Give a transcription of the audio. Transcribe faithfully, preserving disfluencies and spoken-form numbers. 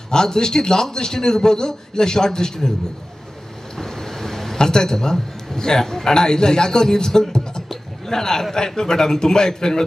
ಆ ದೃಷ್ಟಿ ಲಾಂಗ್ ದೃಷ್ಟಿನೂ ಇರ್ಬೋದು, ಇಲ್ಲ ಶಾರ್ಟ್ ದೃಷ್ಟಿನೂ ಇರ್ಬೋದು. ಅರ್ಥ ಆಯ್ತಮ್ಮ? ಅಣ್ಣ, ಇಲ್ಲ, ಯಾಕೋ ನೀನು ಸ್ವಲ್ಪ ಇಲ್ಲ ಅಣ್ಣ, ಅರ್ಥ ಆಯ್ತು, ಬಟ್ ಅದನ್ನ ತುಂಬಾ ಎಕ್ಸ್ಪ್ಲೈನ್.